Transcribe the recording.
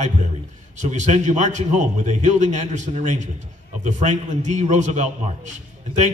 Library. So we send you marching home with a Hilding Anderson arrangement of the Franklin D. Roosevelt March. And thank